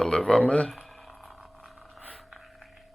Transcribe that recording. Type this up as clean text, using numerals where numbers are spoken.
Zalewamy.